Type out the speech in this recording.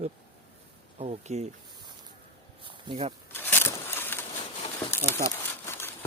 โอเค นี่ครับ เราสับ